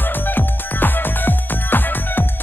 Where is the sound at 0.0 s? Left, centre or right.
Left.